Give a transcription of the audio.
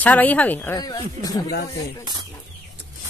Echalo ahí, Javi. A ver. Espérate.